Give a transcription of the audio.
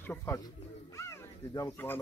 Sho facu. Ke diambu subhana.